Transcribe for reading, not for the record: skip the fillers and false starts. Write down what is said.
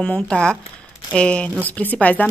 Montar nos principais da